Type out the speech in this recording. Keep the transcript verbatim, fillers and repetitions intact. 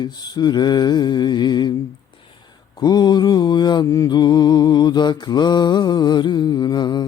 Süreyim kuruyan dudaklarına.